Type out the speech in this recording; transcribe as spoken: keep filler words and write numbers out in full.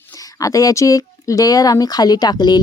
आता याची एक लेयर आम्ही खाली टाकलेली.